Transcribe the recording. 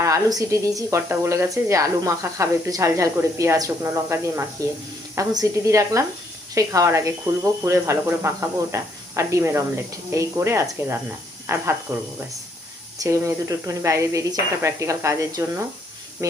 আর আলু সিটি দিয়েছি, কর্তা বলে গেছে যে আলু মাখা খাবে একটু ঝাল ঝাল করে পেঁয়াজ শুকনো লঙ্কা দিয়ে মাখিয়ে। এখন সিটি দিয়ে রাখলাম, সেই খাওয়ার আগে খুলবো, খুলে ভালো করে মাখাবো ওটা। আর ডিমের অমলেট, এই করে আজকে রান্না। আর ভাত করবো ব্যাস। ছেলে মেয়ে দুটো একটুখানি বাইরে বেরিয়েছে একটা প্র্যাকটিক্যাল কাজের জন্য। মেয়ে।